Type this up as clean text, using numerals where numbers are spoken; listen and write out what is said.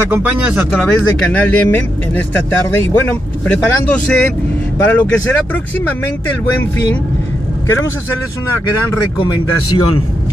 Acompañas a través de Canal M en esta tarde y bueno, preparándose para lo que será próximamente el Buen Fin, queremos hacerles una gran recomendación.